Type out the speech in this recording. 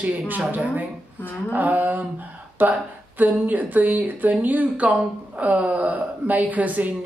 Inch, I don't think. But the new gong makers in